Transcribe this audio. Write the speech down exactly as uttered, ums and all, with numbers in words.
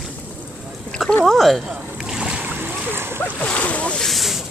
Come on.